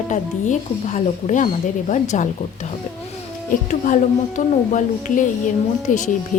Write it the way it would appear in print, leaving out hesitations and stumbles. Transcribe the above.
দিয়ে খুব ভালো করে আমাদের এবার জাল করতে হবে। একটু ভালো মতন উবাল উঠলে এর মধ্যে সেই।